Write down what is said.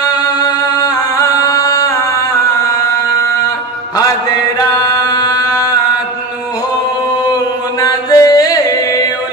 हज़रत नूह।